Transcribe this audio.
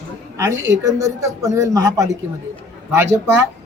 आणि एकंदरीतच पनवेल महापालिकेमध्ये भाजपा.